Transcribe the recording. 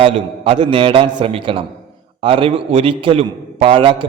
അത് നേടാൻ ശ്രമിക്കണം. അറിവ് ഒരിക്കലും പാഴാക്ക.